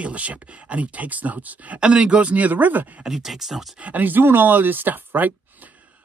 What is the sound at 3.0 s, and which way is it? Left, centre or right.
Speech, centre.